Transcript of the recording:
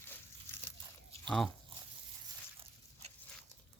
เอา